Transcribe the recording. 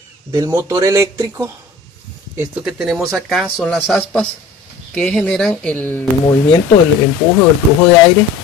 Del motor eléctrico. Esto que tenemos acá son las aspas que generan el movimiento, el empuje o el flujo de aire.